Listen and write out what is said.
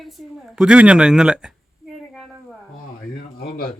പുതിയ കുഞ്ഞുണ്ടോ ഇന്നലെ? ആ, അതുണ്ടാ.